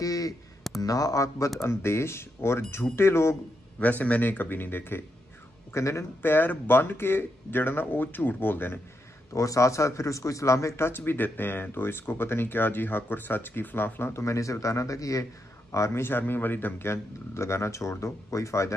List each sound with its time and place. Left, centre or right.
0.0 s a sound: left
0.8 s speech: left
1.6 s speech: left
3.8 s speech: left
5.7 s a man's voice: left
6.2 s speech: left
9.3 s a man's voice: left
10.9 s speech: left
14.1 s a man's voice: left
15.7 s a man's voice: left
16.0 s speech: left